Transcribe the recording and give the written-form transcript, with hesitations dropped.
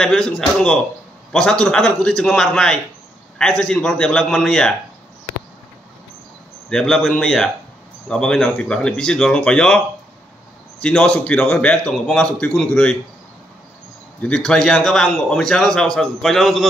Dabi chwng sa tongo 75,000 koti chwngno marnai. Hai se chini borok development maya. Development maya. Abagwi nang Tripura hani bisi borok koyo. Chini o chukti rok bek tongo, bonga chukti kunu kwrwi. Jodi khlaiya hwnkhe ba ang Amit Shah no koina muchungo.